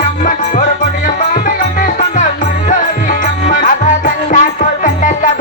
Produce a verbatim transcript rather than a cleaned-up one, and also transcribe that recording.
அம்மன் ஒரு கொடிய பாம்பை கண்டு கொண்டாள் மருதேவி அம்மன். அவ கண்டார் போல் கண்டல்ல.